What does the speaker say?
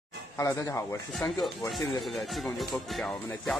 Hello，大家好，我是三哥，我现在是在自贡牛河古镇我们的家。